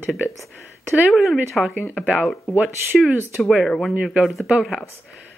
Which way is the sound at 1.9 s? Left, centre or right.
Centre.